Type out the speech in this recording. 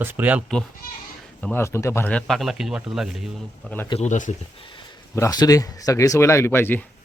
Spray आणतो, मारतो. त्या भरड्यात पाक नाक्याची वाटत लागली, पाक नाक्याचं उदास ते. बरं, असू दे, सगळी सवय लागली पाहिजे.